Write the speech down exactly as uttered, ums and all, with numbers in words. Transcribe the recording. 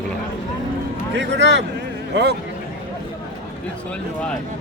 কি করে হোক।